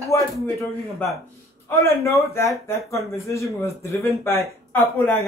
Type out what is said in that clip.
What we were talking about. All I know that that conversation was driven by Apula.